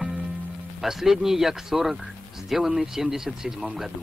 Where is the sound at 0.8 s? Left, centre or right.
Centre.